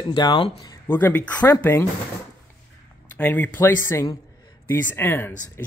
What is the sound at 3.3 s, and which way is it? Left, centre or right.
Speech, left.